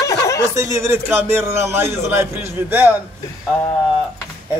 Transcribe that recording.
Mos e livrit kamerën Allah, se na e prish videon. E.